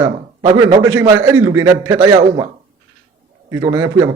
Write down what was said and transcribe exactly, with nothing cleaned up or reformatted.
ရမှာ။ဘာဖြစ်လဲနောက်တစ်ချိန်မှာအဲ့ဒီလူတွေနဲ့ထက်တိုက်ရအောင်မှာဒီတော်လှန်ရေးဖွဲ့ရမှာ။